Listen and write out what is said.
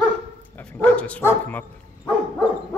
I think I just woke him up.